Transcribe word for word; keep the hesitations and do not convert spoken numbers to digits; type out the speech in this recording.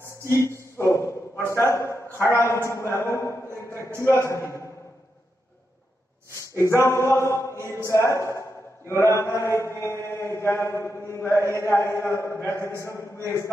Steep slope, অর্থাৎ খাড়া উঁচু এবং একটা চূড়া থাকে। Example of hills আর, যেমন আমরা এই যে এর আগে বেড়াতে গেছিলাম।